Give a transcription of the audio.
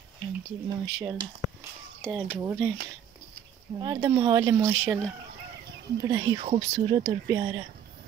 हाँ जी माशाअल्लाह। ते ढोर हैं। बाहर दा माहौल है माशाअल्लाह, बड़ा ही खूबसूरत और प्यारा।